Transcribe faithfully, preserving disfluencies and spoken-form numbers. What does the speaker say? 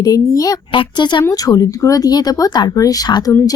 নিয়ে এক চা চামচ হলুদ গুঁড়ো দিয়ে দেবো। তারপরে স্বাদ অনুযায়ী।